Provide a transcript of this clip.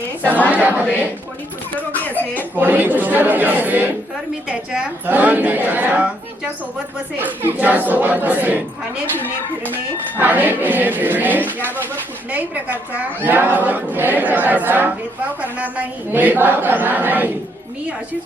समाजामध्ये कोणी कुष्ठरोगी असेल, कोणी कुष्ठरोगी असेल, तर मी त्याच्या तर मी त्याच्या तिच्या सोबत बसेल. तिच्यासोबत बसेन. खाणे, पिणे, फिरणे, खाणे, पिणे, फिरणे याबाबत कुठल्याही प्रकारचा याबाबत कुठल्याही प्रकारचा भेदभाव करणार नाही. भेदभाव करणार नाही. मी अशीच.